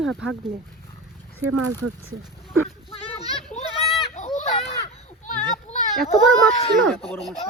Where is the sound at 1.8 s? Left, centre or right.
Right.